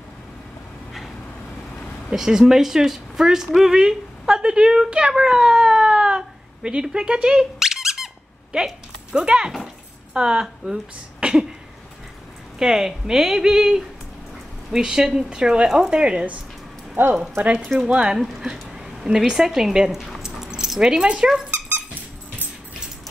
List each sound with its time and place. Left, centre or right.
2.0 s speech: centre
7.2 s squeak: centre
10.1 s speech: centre
11.1 s a sound: centre
12.5 s speech: centre
16.9 s speech: right
17.7 s speech: centre
18.4 s a sound: centre
19.0 s speech: centre
20.2 s dog: centre